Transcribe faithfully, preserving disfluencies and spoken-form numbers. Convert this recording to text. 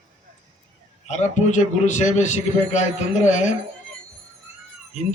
ಹರಪೂಜೆ ಗುರು ಸೇವೆ ಸಿಗಬೇಕಾಯ್ತಂದ್ರೆ.